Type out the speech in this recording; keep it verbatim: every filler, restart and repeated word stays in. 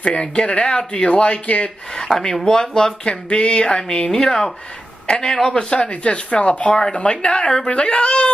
Fan, get it out. Do you like it? I mean, What Love Can Be. I mean, you know, and then all of a sudden it just fell apart. I'm like, no, everybody's like, no.